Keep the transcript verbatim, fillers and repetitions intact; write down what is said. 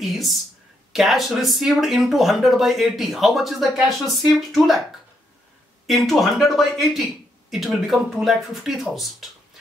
Is cash received into hundred by eighty. How much is the cash received? two lakh. Into hundred by eighty, it will become two lakh fifty thousand.